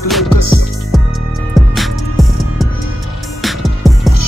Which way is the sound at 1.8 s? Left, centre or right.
Centre.